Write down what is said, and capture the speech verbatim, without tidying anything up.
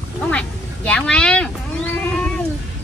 Đúng không ạ? Dạ ngoan.